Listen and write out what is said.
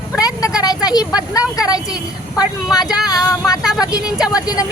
प्रयत्न करायचा, ही बदनाम करायची. पण माझ्या माता भगिनींच्या वतीनं मी.